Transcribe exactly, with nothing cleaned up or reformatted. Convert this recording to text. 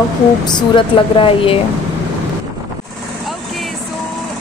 खूबसूरत लग रहा है ये। Okay, so.